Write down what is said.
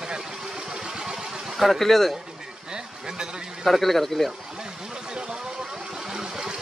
കടക്കില്ലേ അത്? കടക്കില്ല, കടക്കില്ല.